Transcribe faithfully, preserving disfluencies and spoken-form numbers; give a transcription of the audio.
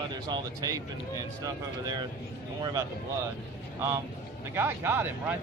There's all the tape and, and stuff over there. Don't worry about the blood. Um, the guy got him right.